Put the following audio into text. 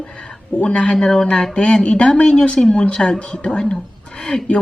Uunahan na raw natin. Idamay nyo si Moonchild dito, ano? Yung